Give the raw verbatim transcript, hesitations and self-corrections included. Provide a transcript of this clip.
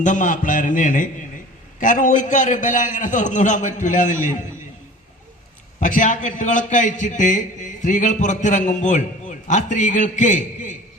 മാപ്പിളാർ തന്നെയാണ്. കാരണം ഓൽക്കറിയാം ഇബലെ അങ്ങനെ തുറന്നുവിടാൻ പറ്റൂല എന്നല്ലേ. പക്ഷെ ആ കെട്ടുകളൊക്കെ അഴിച്ചിട്ട് സ്ത്രീകൾ പുറത്തിറങ്ങുമ്പോൾ ആ സ്ത്രീകൾക്ക്.